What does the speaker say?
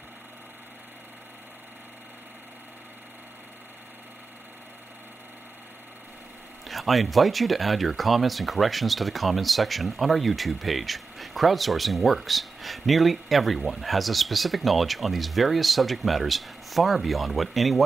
I invite you to add your comments and corrections to the comments section on our YouTube page. Crowdsourcing works. Nearly everyone has a specific knowledge on these various subject matters far beyond what any one